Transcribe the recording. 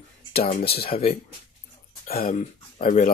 Damn, this is heavy. I realise.